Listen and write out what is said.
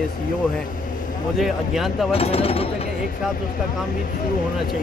CO हैं। मुझे अज्ञानतावश मैंने सोचा कि एक साथ उसका काम भी शुरू होना चाहिए।